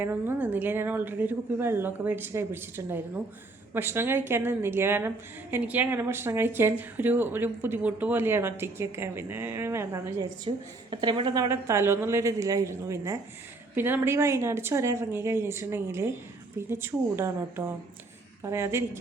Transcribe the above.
കഴിക്കാനൊന്നും നിന്നില്ല. ഞാൻ ഓൾറെഡി ഒരു കുപ്പി വെള്ളമൊക്കെ മേടിച്ച് കൈ പിടിച്ചിട്ടുണ്ടായിരുന്നു. ഭക്ഷണം കഴിക്കാൻ നിന്നില്ല, കാരണം എനിക്ക് അങ്ങനെ ഭക്ഷണം കഴിക്കാൻ ഒരു ബുദ്ധിമുട്ട് പോലെയാണ് ഒറ്റയ്ക്കൊക്കെ. പിന്നെ വേണ്ടാന്ന് വിചാരിച്ചു. എത്രയും പെട്ടെന്ന് അവിടെ എത്താലോ എന്നുള്ളൊരു ഇതിലായിരുന്നു. പിന്നെ നമ്മുടെ ഈ വയനാട് ചുരം ഇറങ്ങി കഴിഞ്ഞിട്ടുണ്ടെങ്കിൽ പിന്നെ ചൂടാണ് കേട്ടോ, പറയാതിരിക്കുക.